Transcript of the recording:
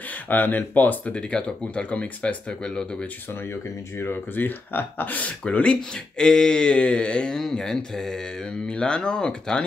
Nel post dedicato appunto al Comics Fest, quello dove ci sono io che mi giro così, quello lì. E niente, Milano, Catania.